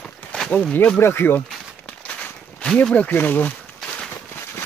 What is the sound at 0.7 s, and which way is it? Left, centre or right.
Speech, left.